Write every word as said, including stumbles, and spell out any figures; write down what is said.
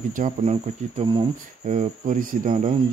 Jàpp nañ ko ci te moom président la.